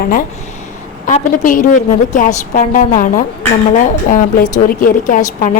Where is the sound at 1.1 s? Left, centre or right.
Left.